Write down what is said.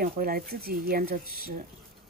回来自己腌着吃。